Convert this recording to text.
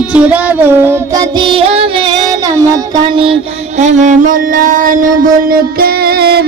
रवे कदी आवे न मकानी, एवें मौला नूं भुल के।